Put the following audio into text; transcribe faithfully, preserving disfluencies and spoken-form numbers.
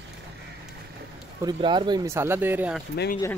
और इबरार भाई मसाला दे रहे हैं, मैं भी।